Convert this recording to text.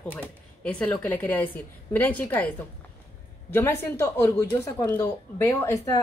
Coger. Eso es lo que le quería decir. Miren, chica, esto. Yo me siento orgullosa cuando veo esta.